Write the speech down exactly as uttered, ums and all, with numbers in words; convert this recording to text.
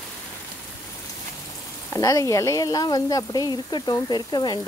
அதனால் இலையெல்லாம் வந்து அப்படியே இருக்கட்டும், பெருக்க வேண்டாம்.